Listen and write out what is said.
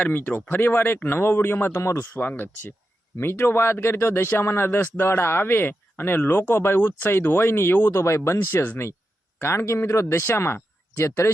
મિત્રો, ફરીવાર એક નવા વિડીયોમાં તમારું સ્વાગત છે. મિત્રો, વાત કરીએ તો દશામાના 10 દાડા આવે અને લોકો ભાઈ ઉત્સાહિત હોય નહીં એવું તો ભાઈ બનશે જ નહીં, કારણ કે મિત્રો, દશામાં જે